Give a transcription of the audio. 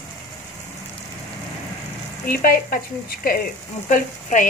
ఉల్లిపాయ పచ్చిమిర్చి ముక్కలు ఫ్రై.